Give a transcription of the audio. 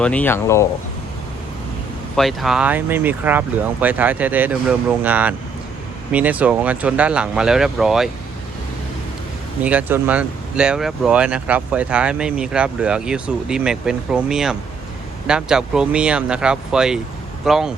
ตัวนี้อย่างหล่อ ไฟท้ายไม่มีคราบเหลือง ไฟท้ายแท้ๆเดิมๆโรงงาน มีในส่วนของกันชนด้านหลังมาแล้วเรียบร้อย มีกันชนมาแล้วเรียบร้อยนะครับ ไฟท้ายไม่มีคราบเหลืองอีซูซุดีแม็กเป็นโครเมียม ด้ามจับโครเมียมนะครับ ไฟกล้อง